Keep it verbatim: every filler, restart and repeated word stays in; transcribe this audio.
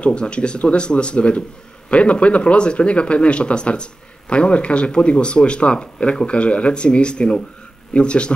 Tog, znači gdje se to desilo da se dovedu. Pa jedna po jedna prolaze ispred njega, pa je naišla ta starica. Pa je Omer, kaže, podigao svoj štap i rekao, kaže, reci mi istinu, ili ćeš.